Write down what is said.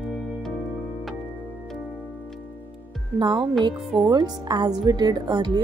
Now make folds as we did earlier.